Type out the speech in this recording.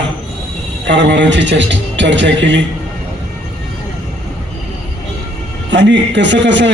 कारभाराची चर्चा केली आणि कसं कसं.